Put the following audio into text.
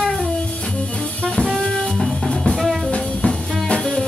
(no speech)